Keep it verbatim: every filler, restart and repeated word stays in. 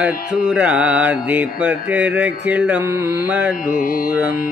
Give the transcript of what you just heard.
मथुराधिपतिरखिलं मधुरं।